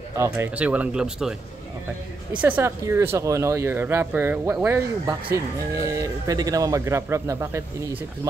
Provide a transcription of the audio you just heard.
Okay. Kasi walang gloves to eh. Okay. Isa sa curious ako, no, you're a rapper. Why are you boxing? Eh, pwede ka naman mag-rap-rap na. Bakit iniisip?